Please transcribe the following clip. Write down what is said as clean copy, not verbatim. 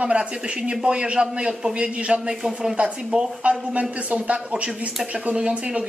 Mam rację, to się nie boję żadnej odpowiedzi, żadnej konfrontacji, bo argumenty są tak oczywiste, przekonujące i logiczne.